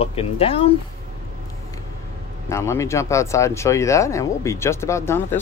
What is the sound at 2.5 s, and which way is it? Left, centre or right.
Speech, centre.